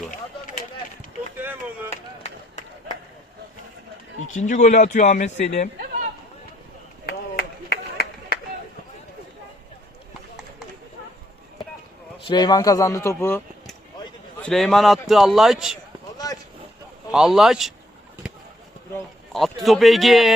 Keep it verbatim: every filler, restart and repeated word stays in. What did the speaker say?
İkinci golü atıyor Ahmet Selim. Süleyman kazandı topu. Süleyman attı Allaç. Allaç. Attı topu Ege.